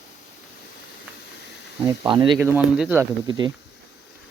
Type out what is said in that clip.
आणि पाणी देखील तुम्हाला तिथं दाखवतो किती.